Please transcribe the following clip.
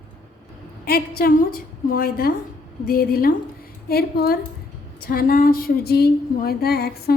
1 চামচ ময়দা দিয়ে দিলাম। এরপর ছানা, সুজি, ময়দা একসঙ্গে।